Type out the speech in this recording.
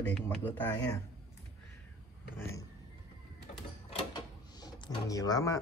Điện mở cửa tay ha. Đấy. Nhiều lắm á.